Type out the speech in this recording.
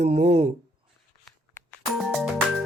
Move.